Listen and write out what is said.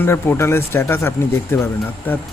পোর্টালের স্ট্যাটাস আপনি দেখতে পাবেন, অর্থাৎ।